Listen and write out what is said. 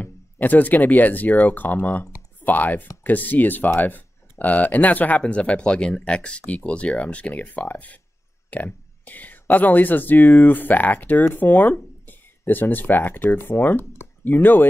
And so it's going to be at 0, comma 5, because c is 5. And that's what happens if I plug in x equals 0. I'm just going to get 5. Okay. Last but not least, let's do factored form. This one is factored form. You know it.